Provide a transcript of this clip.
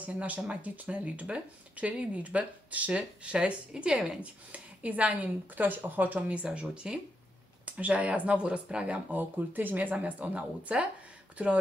Nasze magiczne liczby, czyli liczby 3, 6 i 9. I zanim ktoś ochoczo mi zarzuci, że ja znowu rozprawiam o okultyzmie zamiast o nauce, którą